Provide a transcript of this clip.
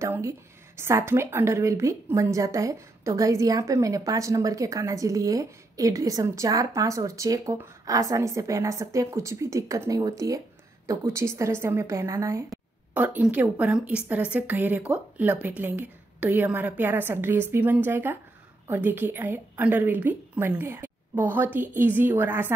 बताऊंगी, साथ में अंडरवेल भी बन जाता है। तो गाइज यहाँ पे मैंने 5 नंबर के कानाजी लिए हैं। ये ड्रेस हम 4, 5 और 6 को आसानी से पहना सकते हैं, कुछ भी दिक्कत नहीं होती है। तो कुछ इस तरह से हमें पहनाना है और इनके ऊपर हम इस तरह से घेरे को लपेट लेंगे। तो ये हमारा प्यारा सा ड्रेस भी बन जाएगा और देखिए अंडरवेल भी बन गया। बहुत ही ईजी और आसान।